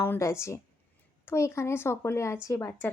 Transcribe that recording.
আছে। তো এখানে সকলে আছে, বাচ্চারা।